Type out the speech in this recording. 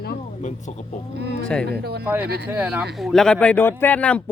มันสกปรก ใช่ มันโดน ค่อยไปแช่น้ำปูน แล้วก็ไปโดดแช่น้ำ